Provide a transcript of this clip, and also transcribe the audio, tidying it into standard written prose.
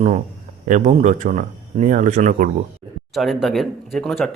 এবং রচনা নিয়ে আলোচনা করব। চারের দাগের যে কোনো চারটি।